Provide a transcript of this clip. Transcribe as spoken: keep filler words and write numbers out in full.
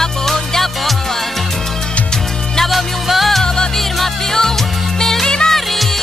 Bonda boa. Na bo miumbo bo bir ma piu.